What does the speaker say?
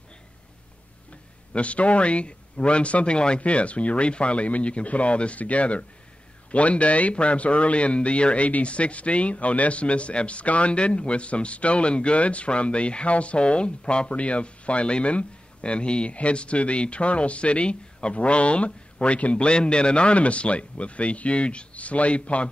The story runs something like this. When you read Philemon, you can put all this together. One day, perhaps early in the year AD 60, Onesimus absconded with some stolen goods from the household property of Philemon, and he heads to the eternal city of Rome, where he can blend in anonymously with the huge slave population.